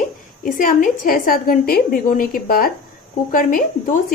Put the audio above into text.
इसे हमने 6-7 घंटे भिगोने के बाद कुकर में 2